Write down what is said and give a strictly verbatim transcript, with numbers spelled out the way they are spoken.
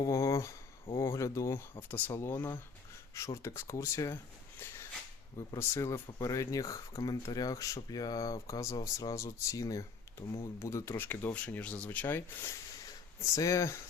Огляду автосалона, шорт-екскурсія. Ви просили в попередніх в коментарях, щоб я вказував сразу ціни, тому буде трошки довше, ніж зазвичай. Це